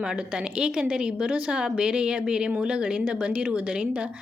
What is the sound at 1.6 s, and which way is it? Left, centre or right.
A woman's voice, centre.